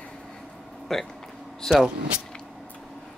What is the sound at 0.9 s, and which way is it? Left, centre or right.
Speech, centre.